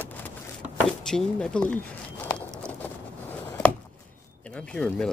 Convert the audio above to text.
15, I believe. And I'm here in